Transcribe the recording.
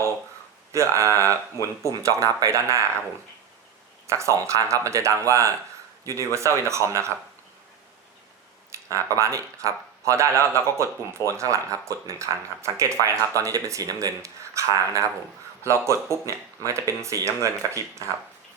เลือกหมุนปุ่ม jog นะครับไปด้านหน้าครับผม สักสองครั้งครับ มันจะดังว่า Universal Intercom นะครับ ประมาณนี้ครับ พอได้แล้วเราก็กดปุ่ม phone ข้างหลังครับ กดหนึ่งครั้งครับ สังเกตไฟนะครับ ตอนนี้จะเป็นสีน้ำเงินค้างนะครับผมเรากดปุ๊บเนี่ย มันจะเป็นสีน้ำเงินกระพริบนะครับ